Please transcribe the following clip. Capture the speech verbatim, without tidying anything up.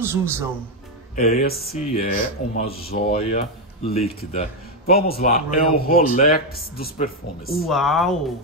Usam? Esse é uma joia líquida. Vamos lá, é o Rolex dos perfumes. Uau!